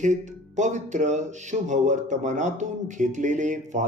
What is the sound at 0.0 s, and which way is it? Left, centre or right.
Speech, right.